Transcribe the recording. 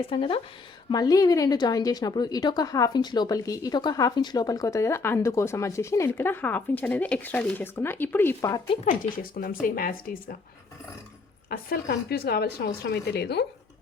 చేస్తాం కదా, మళ్ళీ ఇవి రెండు జాయిన్ చేసినప్పుడు ఇటొక హాఫ్ ఇంచ్ లోపలికి ఇటొక హాఫ్ ఇంచ్ లోపలికి అవుతుంది కదా, అందుకోసం వచ్చేసి నేను ఇక్కడ హాఫ్ ఇంచ్ అనేది ఎక్స్ట్రా తీసేసుకున్నా. ఇప్పుడు ఈ పార్ట్ని కట్ చేసేసుకుందాం సేమ్ యాజ్ టీస్గా. అస్సలు కన్ఫ్యూజ్ కావాల్సిన అవసరం అయితే లేదు.